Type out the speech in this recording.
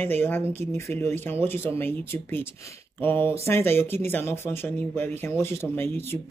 That you're having kidney failure, you can watch it on my YouTube page. Or signs that your kidneys are not functioning well, you can watch it on my YouTube.